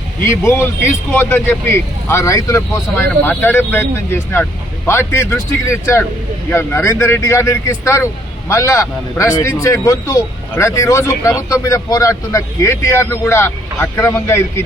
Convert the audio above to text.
ఈ భూములు తీసుకోవద్దని చెప్పి ఆ రైతుల కోసం ఆయన మాట్లాడే ప్రయత్నం చేసినాడు, పార్టీ దృష్టికి తెచ్చాడు. ఇవాళ నరేందర్ రెడ్డి గారిని ఇరికిస్తారు. మళ్ళా ప్రశ్నించే గొంతు ప్రతిరోజు ప్రభుత్వం మీద పోరాడుతున్న కేటీఆర్ ను కూడా అక్రమంగా ఇరికి.